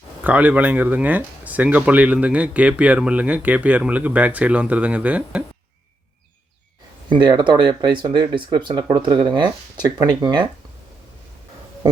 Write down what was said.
காளிபாளையங்கிறதுங்க செங்கப்பள்ளியிலேருந்துங்க KPR மில்லுங்க. KPR மில்லுக்கு back சைடில் வந்துடுதுங்க இது. இந்த இடத்தோடைய ப்ரைஸ் வந்து டிஸ்கிரிப்ஷனில் கொடுத்துருக்குதுங்க, செக் பண்ணிக்கோங்க.